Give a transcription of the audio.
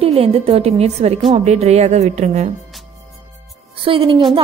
20லேருந்து 30 minutes வரைக்கும் அப்படியே try ஆக விட்டுருங்க. ஸோ இது நீங்கள் வந்து